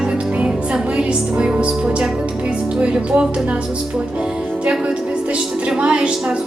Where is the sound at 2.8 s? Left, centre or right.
Centre.